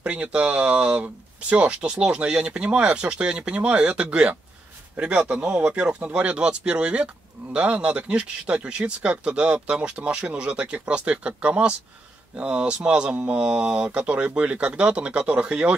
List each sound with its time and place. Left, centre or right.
0.0 s speech: right